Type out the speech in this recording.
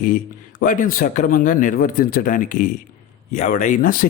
వాటిని సక్రమంగా నిర్వర్తించడానికి ఎవడైనా.